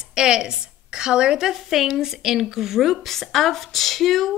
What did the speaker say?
Is color the things in groups of two.